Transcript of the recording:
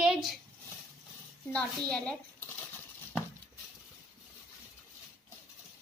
Naughty Alex.